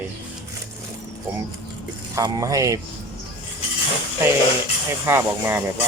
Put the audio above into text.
ผม ทำให้ภาพออกมาแบบว่า